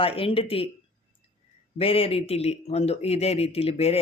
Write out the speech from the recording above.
ಹೆಂಡತಿ ಬೇರೆ ರೀತೀಲಿ ಒಂದು ಇದೇ ರೀತೀಲಿ ಬೇರೆ.